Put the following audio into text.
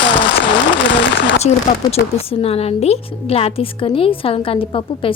Channel. ఈరోజు చింతచిగురు పప్పు చూపిస్తున్నానండి. గ్లాస్ తీసుకొని సగం కందిపప్పు,